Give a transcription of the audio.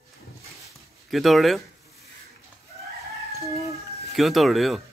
क्यों तोड़ रहे हो? क्यों तोड़ रहे हो?